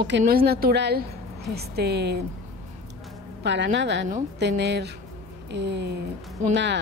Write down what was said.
Que no es natural, para nada, ¿no? Tener una